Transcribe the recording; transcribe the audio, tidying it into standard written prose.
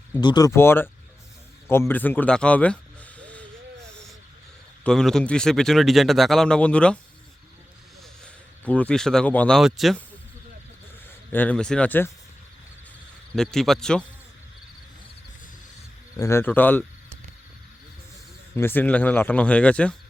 দুটোর পর কম্পিটিশন করে দেখা হবে। তো আমি নতুন 30-এর পেছনে ডিজাইনটা দেখালাম না বন্ধুরা, পুরো 30টা দেখো বাঁধা হচ্ছে। এখানে মেশিন আছে, দেখতেই পাচ্ছ। এখানে টোটাল মেশিন এখানে লাটানো হয়ে গেছে।